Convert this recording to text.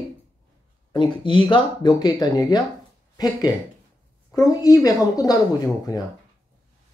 아니 2가 몇 개 있다는 얘기야? 100개. 그러면 200 하면 끝나는 거지 뭐 그냥.